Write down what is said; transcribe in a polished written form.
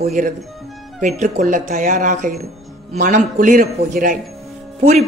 போகிறது. பெற்றுக்கொள்ள தயாராக இரு. மனம் குளிரப் போகிறாய். பூரி.